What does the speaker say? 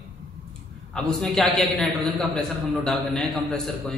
अब उसमें क्या किया कि नाइट्रोजन का प्रेशर हम लोग डाल के नए कंप्रेसर को।